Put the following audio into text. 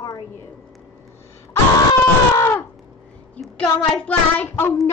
Are you? Ah! You got my flag? Oh no!